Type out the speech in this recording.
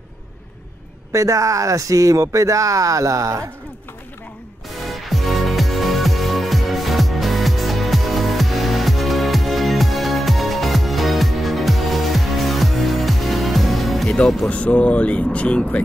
Pedala Simo, pedala! Oggi non ti voglio bene. E dopo soli 5